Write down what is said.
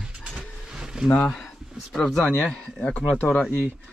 Na sprawdzanie akumulatora i